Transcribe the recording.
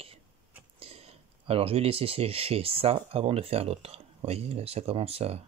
Alors je vais laisser sécher ça avant de faire l'autre. Vous voyez, là ça commence à...